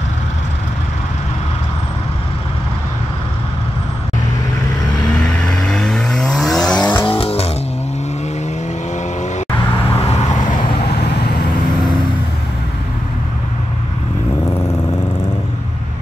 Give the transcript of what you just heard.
(no speech)